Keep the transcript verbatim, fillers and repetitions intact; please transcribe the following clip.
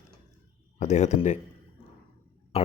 അദ്ദേഹത്തിന്റെ.